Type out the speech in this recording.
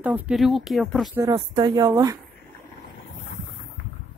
Там в переулке я в прошлый раз стояла.